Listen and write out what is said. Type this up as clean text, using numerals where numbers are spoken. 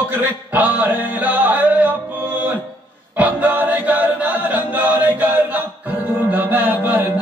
नौकरी आरेला है अपन, पंगा नहीं करना, दंगा नहीं करना, कर दूंगा मैं।